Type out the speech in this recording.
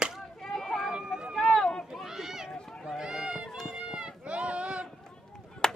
Okay, Carly, let's go.